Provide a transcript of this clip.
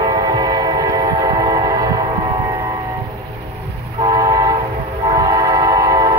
(no speech)